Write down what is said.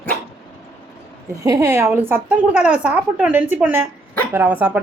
அவளுக்கு சத்தம் கொடுக்காத, அவள் சாப்பிட்டோம் டென்சி பொண்ணு. வேறு அவள் சாப்பாடு.